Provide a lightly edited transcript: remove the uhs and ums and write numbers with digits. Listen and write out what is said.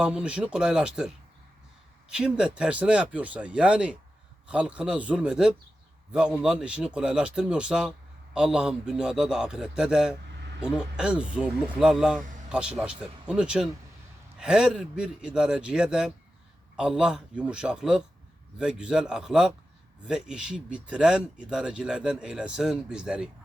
Onun işini kolaylaştır. Kim de tersine yapıyorsa, yani halkına zulmedip ve onların işini kolaylaştırmıyorsa, Allah'ım dünyada da ahirette de onu en zorluklarla karşılaştır. Onun için her bir idareciye de Allah yumuşaklık ve güzel ahlak ve işi bitiren idarecilerden eylesin bizleri.